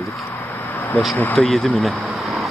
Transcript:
5.7 mi ne?